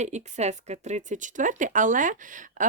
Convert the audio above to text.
XS 34, але.